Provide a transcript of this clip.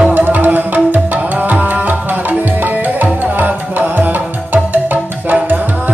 Ka ate akang.